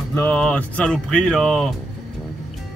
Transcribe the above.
Là, saloperie, là.